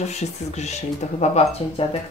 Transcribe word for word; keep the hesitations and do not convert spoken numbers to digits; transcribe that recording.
Że wszyscy zgrzeszyli, to chyba babcia i dziadek.